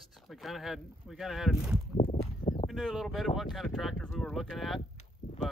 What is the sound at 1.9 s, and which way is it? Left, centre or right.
Walk, left.